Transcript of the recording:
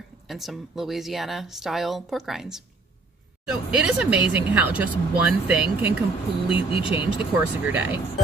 And some Louisiana style pork rinds. So it is amazing how just one thing can completely change the course of your day.